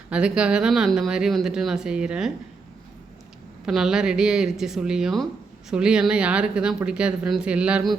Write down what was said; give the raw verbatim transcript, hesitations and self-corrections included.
அதுக்காக தான் நான் அந்த மாதிரி வந்துட்டு நான் செய்கிறேன். இப்போ நல்லா ரெடி ஆயிடுச்சு சுழியம். சுழியம்னா யாருக்கு தான் பிடிக்காது ஃப்ரெண்ட்ஸ், எல்லாருமே.